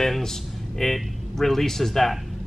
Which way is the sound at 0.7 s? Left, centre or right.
Centre.